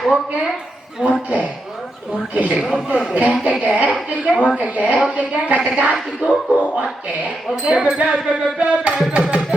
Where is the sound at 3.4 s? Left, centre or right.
Right.